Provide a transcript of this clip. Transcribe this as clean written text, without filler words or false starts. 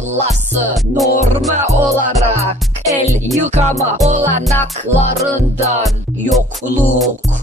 Normal olarak el yıkama olanaklarından yokluk.